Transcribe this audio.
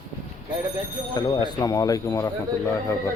Hello, আসসালামু আলাইকুম রহমতুল্লাহ।